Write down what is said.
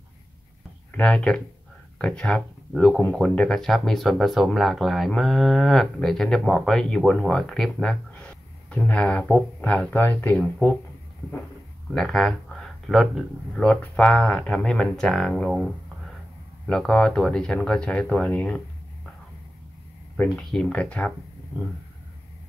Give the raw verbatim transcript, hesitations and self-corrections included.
น่าจะ กระชับรูขุมขนจะกระชับมีส่วนผสมหลากหลายมากเดี๋ยวฉันจะบอกไว้อยู่บนหัวคลิปนะ ฉันทาปุ๊บทาใต้ติ่งปุ๊บ นะคะ ลดลดฝ้าทำให้มันจางลง แล้วก็ตัวดิฉันก็ใช้ตัวนี้ เป็นครีมกระชับ